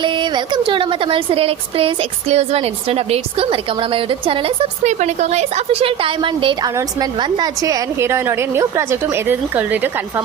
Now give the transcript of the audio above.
Welcome to நம்ம Tamil serial express. Exclusive and instant அப்டேட்ஸ்க்கு மறக்காம நம்ம யூடியூப் சேனலை சப்ஸ்கிரைப் பண்ணிக்கோங்க. Yes, official time and date announcement வந்தாச்சு. அண்ட் ஹீரோயினோடைய நியூ ப்ராஜெக்ட்டும் எதுன்னு சொல்லிட்டு கன்ஃபார்ம்.